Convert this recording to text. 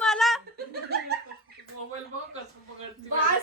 मला. मोबाईल बघ कसं पकडते.